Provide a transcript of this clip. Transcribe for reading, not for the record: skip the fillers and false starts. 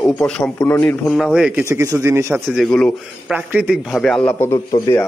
উপর সম্পূর্ণ নির্ভর না হয়ে কিছু কিছু জিনিস আছে যেগুলো প্রাকৃতিকভাবে আল্লাহ প্রদত্ত দেয়া।